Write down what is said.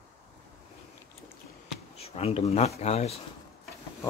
It's random that, guys.